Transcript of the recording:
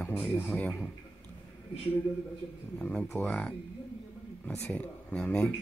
Ho yɛ ho yɛ ho. Nyame boa a, na sɛ Nyame.